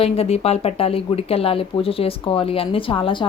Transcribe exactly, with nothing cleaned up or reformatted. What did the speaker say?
ఇంకా దీపాలు పెట్టాలి, గుడికి వెళ్ళాలి, పూజ చేసుకోవాలి, అన్నీ చాలా చాలా.